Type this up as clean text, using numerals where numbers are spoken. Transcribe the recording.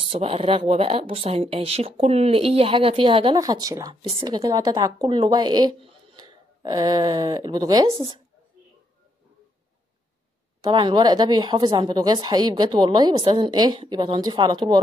بصوا بقى الرغوه بقى، بصوا هيشيل كل اي حاجة فيها جلخ هتشيلها بالسلكه كده، هتدعك كله بقى إيه البوتاجاز. طبعا الورق ده بيحافظ على البوتاجاز حقيقي بجد والله، بس لازم إيه يبقى تنظيف على طول.